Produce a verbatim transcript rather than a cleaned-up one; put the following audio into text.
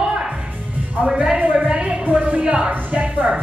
Are we ready? Are we ready? Of course we are. Step first.